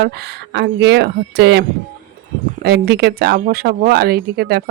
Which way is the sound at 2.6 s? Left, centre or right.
Right.